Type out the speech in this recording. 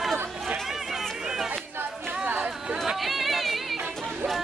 I did not teach that.